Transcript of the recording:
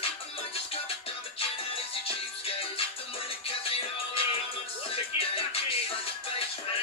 What a gift that is.